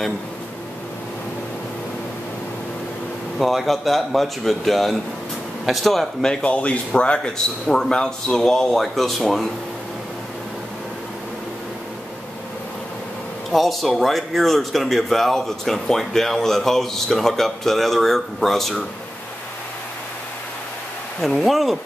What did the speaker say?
Well, I got that much of it done. I still have to make all these brackets where it mounts to the wall like this one. Also, right here there's going to be a valve that's going to point down where that hose is going to hook up to that other air compressor. And one of the